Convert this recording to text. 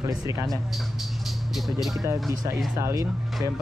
Kelistrikannya gitu. Jadi kita bisa installin bumper.